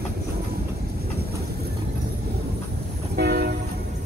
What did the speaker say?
(no speech)